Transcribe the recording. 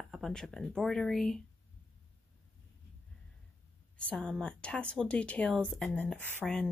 A bunch of embroidery, some tassel details, and then